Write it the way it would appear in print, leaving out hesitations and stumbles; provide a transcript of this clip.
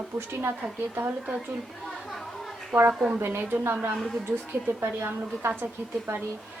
পুষ্টি না থাকে তাহলে তো চুল পড়া কমবে না। এই জন্য আমরা আমলকির জুস খেতে পারি, আমলকি কাঁচা খেতে পারি,